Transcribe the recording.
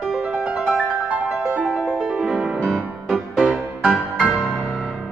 (no speech)